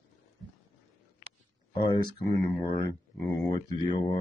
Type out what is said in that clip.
I'll ask him in the morning what the deal was.